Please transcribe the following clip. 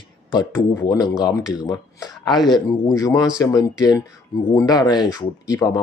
Pe tu puo ne ngam tùme. A ghét ngu njù ma nsié mentèn ngu nda rèn shut i pa ma.